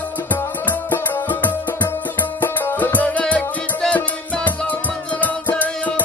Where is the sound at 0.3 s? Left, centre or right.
Left.